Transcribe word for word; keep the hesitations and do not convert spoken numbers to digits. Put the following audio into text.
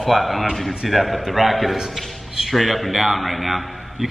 Flat. I don't know if you can see that, but the racket is straight up and down right now. You